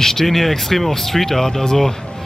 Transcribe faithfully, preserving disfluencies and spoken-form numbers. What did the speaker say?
Die stehen hier extrem auf Street Art, also.